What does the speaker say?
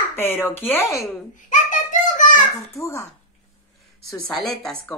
¿Pero quién? ¡La tortuga! La tortuga. Sus aletas con